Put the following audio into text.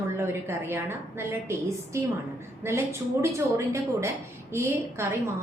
ഉള്ള ഒരു കറിയാണ്. നല്ല ടേസ്റ്റിയുമാണ്. നല്ല ചൂട് ചോറിന്റെ കൂടെ ഈ കറി.